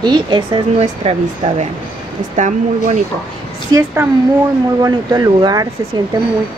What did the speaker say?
Y esa es nuestra vista, vean. Está muy bonito. Sí está muy, muy bonito el lugar. Se siente muy